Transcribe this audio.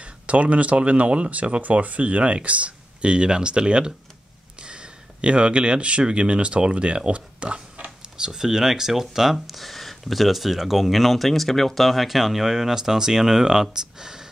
12 minus 12 är 0, så jag får kvar 4x i vänster led. I höger led 20 minus 12, det är 8. Så 4x är 8. Det betyder att 4 gånger någonting ska bli 8 och här kan jag ju nästan se nu att